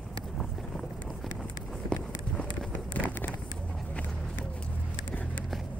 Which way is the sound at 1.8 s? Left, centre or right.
Left.